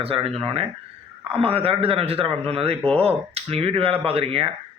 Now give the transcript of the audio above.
Sir அப்படின்னு சொன்னோடனே, ஆமாங்க கரெக்டு தானே விசித்ரா மேம் சொன்னது. இப்போது நீங்கள் வீட்டு வேலை பார்க்குறீங்க.